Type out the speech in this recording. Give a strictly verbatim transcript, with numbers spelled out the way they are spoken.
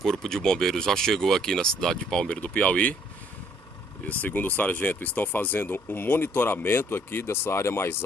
Corpo de Bombeiros já chegou aqui na cidade de Palmeira do Piauí. E, segundo o sargento, estão fazendo um monitoramento aqui dessa área mais